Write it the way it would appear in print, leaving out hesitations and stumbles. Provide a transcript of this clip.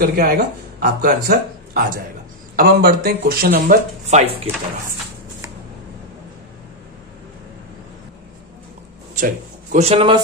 करके आएगा, आपका आंसर आ जाएगा। अब हम बढ़ते हैं क्वेश्चन नंबर 5 की तरफ। चलिए क्वेश्चन नंबर